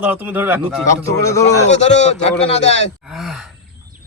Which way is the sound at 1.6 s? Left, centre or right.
Left.